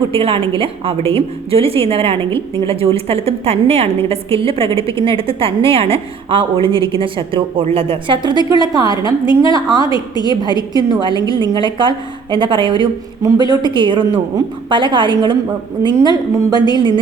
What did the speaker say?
കുട്ടികളാണെങ്കിൽ അവിടെയും, ജോലി ചെയ്യുന്നവരാണെങ്കിൽ നിങ്ങളുടെ ജോലി സ്ഥലത്തും തന്നെയാണ്, നിങ്ങളുടെ സ്കില്ല് പ്രകടിപ്പിക്കുന്നിടത്ത് തന്നെയാണ് ആ ഒളിഞ്ഞിരിക്കുന്ന ശത്രു ഉള്ളത്. ശത്രുതയ്ക്കുള്ള കാരണം നിങ്ങൾ ആ വ്യക്തിയെ ഭരിക്കുന്നു, അല്ലെങ്കിൽ നിങ്ങളെക്കാൾ എന്താ പറയുക ഒരു മുമ്പിലോട്ട് കയറുന്നു, പല കാര്യങ്ങളും നിങ്ങൾ മുമ്പന്തിയിൽ നിന്ന്.